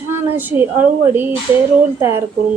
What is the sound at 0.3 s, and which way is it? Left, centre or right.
A woman's voice, centre.